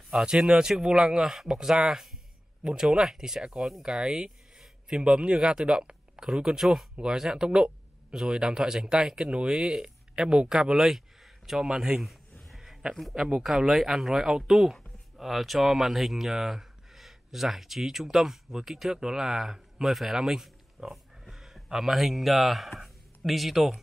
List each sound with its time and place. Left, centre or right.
0.2 s speech: centre
6.6 s speech: centre
12.4 s a sound: centre
13.1 s speech: centre